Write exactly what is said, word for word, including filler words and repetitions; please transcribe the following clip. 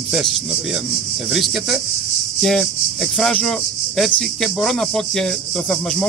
Θέση στην οποία βρίσκεται και εκφράζω έτσι και μπορώ να πω και το θαυμασμό.